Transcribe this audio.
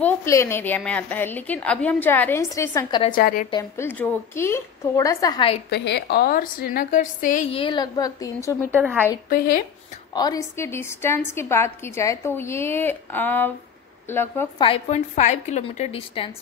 वो plain area में आता है। लेकिन अभी हम जा रहे हैं श्री शंकराचार्य टेम्पल, जो कि थोड़ा सा हाइट पे है और श्रीनगर से ये लगभग 300 मीटर हाइट पे है। और इसके डिस्टेंस की बात की जाए तो ये लगभग 5.5 किलोमीटर डिस्टेंस।